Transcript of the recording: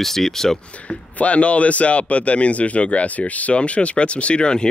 Steep. So flattened all this out, but that means there's no grass here. So I'm just gonna spread some seed around here.